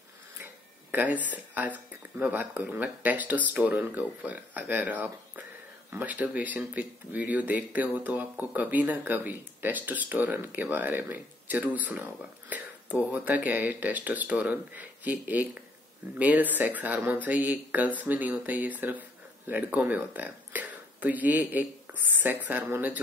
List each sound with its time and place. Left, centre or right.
0.9 s speech: right